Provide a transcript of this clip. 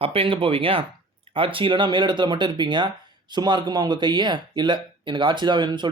அப்போ எங்கே போவீங்க? ஆட்சி இல்லைன்னா மேலிடத்துல மட்டும் இருப்பீங்க. சும்மா இருக்குமா உங்கள் கையை? இல்லை, எனக்கு ஆட்சி தான் வேணும்னு சொல்லிட்டு.